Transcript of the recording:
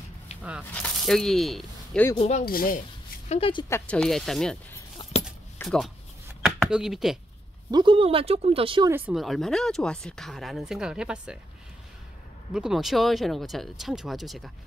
아, 여기 공방분에 한 가지 딱 저희가 있다면 그거 여기 밑에 물구멍만 조금 더 시원했으면 얼마나 좋았을까라는 생각을 해봤어요. 물구멍 시원시원한 거 참 좋아하죠, 제가.